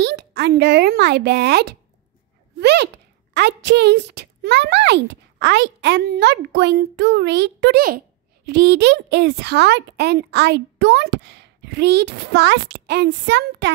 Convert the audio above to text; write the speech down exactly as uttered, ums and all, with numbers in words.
Under my bed. Wait, I changed my mind. I am not going to read today. Reading is hard and I don't read fast and sometimes.